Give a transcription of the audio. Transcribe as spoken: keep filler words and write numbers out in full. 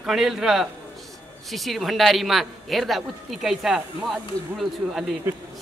कणेल र शिशिर भण्डारीमा हेर्दा उत्तिकै छ। म अलि बुढो छु, अलि।